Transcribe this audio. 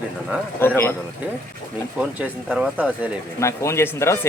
అయిపోయిందన్న హైదరాబాద్ వాళ్ళకి. మీకు ఫోన్ చేసిన తర్వాత సేల్ అయిపోయింది. నాకు ఫోన్ చేసిన తర్వాత.